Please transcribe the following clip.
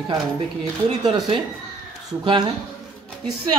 दिखा रहे हैं, देखिए पूरी तरह से सूखा है। इससे।